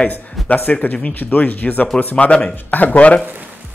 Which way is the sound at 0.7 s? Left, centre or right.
Left.